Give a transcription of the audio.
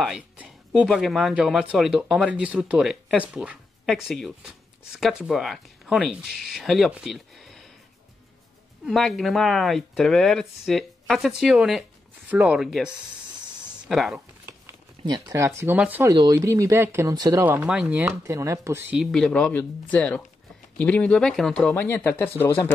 Upa che mangia come al solito, Omar il Distruttore, Espurr, Exeggcute, Scatterbug, Honedge, Helioptile, Magnemite, Reverse, attenzione, Florges, raro. Niente ragazzi, come al solito i primi pack non si trova mai niente, non è possibile proprio, zero. I primi due pack non trovo mai niente, al terzo trovo sempre.